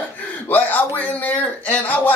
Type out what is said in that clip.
Like, I went in there and I watched.